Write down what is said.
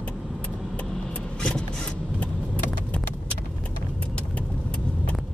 (no speech)